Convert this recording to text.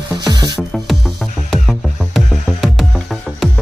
(no speech)